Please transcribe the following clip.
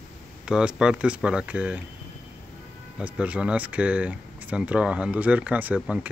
Todas partes para que las personas que están trabajando cerca sepan que